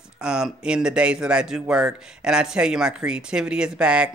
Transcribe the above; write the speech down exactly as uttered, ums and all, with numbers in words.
um, in the days that I do work. And I tell you, my creativity is back.